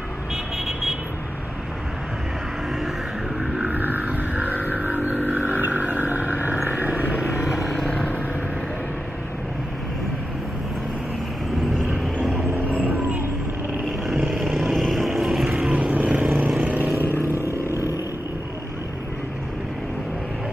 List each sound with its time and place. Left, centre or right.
3.6 s a sound: right
7.2 s vehicle: centre
11.6 s vehicle: centre
14.0 s vehicle: centre
15.5 s vehicle: centre
16.9 s vehicle: right